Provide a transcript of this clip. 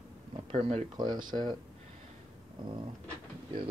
My paramedic class hat. Yeah,